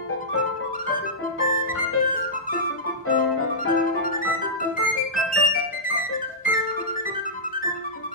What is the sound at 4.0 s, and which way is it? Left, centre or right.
Music, centre.